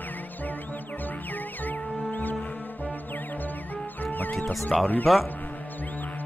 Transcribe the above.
Dann geht das darüber.